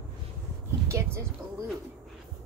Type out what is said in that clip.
He gets his balloon.